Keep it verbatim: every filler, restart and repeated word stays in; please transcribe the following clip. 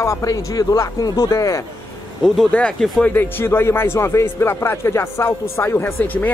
Apreendido lá com o Dudé. O Dudé que foi detido aí mais uma vez pela prática de assalto, saiu recentemente.